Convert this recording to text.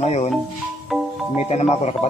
Ngayon, kumita naman ako,